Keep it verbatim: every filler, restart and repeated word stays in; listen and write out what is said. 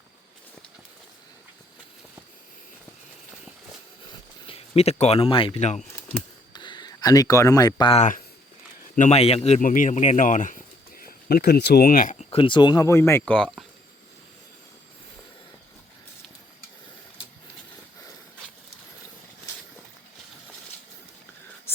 มีแต่ก่อหน่อไม้พี่น้อง อันนี้ก่อหน่อไม้ปลา หน่อไม้อย่างอื่นบ่มีนะบ่แน่นอนนะ มันขึ้นสูงอ่ะ ขึ้นสูงเขาบ่มีไม้เกาะ